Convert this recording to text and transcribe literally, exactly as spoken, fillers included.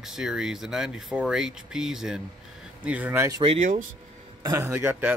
Series, the ninety-four H Ps in. These are nice radios. They got that.